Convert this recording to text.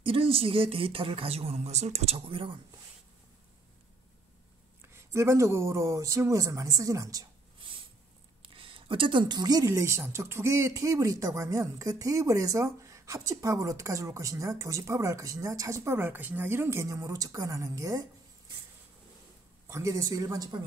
이런 식의 데이터를 가지고 오는 것을 교차곱이라고 합니다. 일반적으로 실무에서 많이 쓰진 않죠. 어쨌든 두 개의 relation, 즉 두 개의 테이블이 있다고 하면 그 테이블에서 합집합을 어떻게 가져올 것이냐, 교집합을 할 것이냐, 차집합을 할 것이냐, 이런 개념으로 접근하는 게 관계대수 일반 집합.